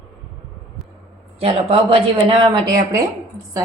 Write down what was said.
ચાલો, પાવભાજી બનાવવા માટે આપણે.